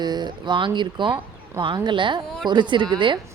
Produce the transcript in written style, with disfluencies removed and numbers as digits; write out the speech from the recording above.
வாங்கியிருக்கோம். வாங்கலை, பொரிச்சிருக்குது.